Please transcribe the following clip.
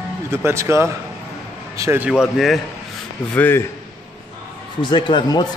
I dupeczka siedzi ładnie w fuzeklach mocy.